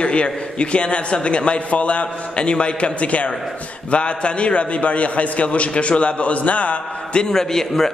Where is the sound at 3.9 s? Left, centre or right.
Left.